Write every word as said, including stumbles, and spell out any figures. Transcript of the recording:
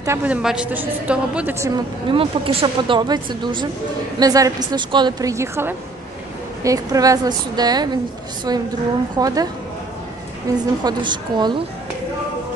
Та будемо бачити, що з того буде. Чи йому, йому поки що подобається дуже. Ми зараз після школи приїхали. Я їх привезла сюди, він зі своїм другом ходить. Він з ним ходить в школу.